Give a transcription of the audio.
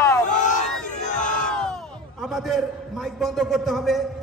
আমাদের মাইক বন্ধ করতে হবে।